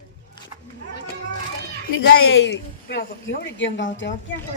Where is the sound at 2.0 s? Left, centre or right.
Left.